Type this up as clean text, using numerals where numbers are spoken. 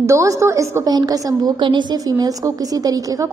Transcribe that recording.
दोस्तों, इसको पहनकर संभोग करने से फीमेल्स को किसी तरीके का